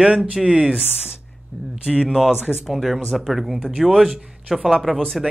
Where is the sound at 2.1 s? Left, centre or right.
Centre.